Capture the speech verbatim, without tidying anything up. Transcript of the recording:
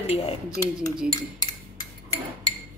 लिया है। जी जी जी जी।